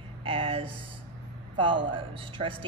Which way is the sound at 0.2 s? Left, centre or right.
Centre.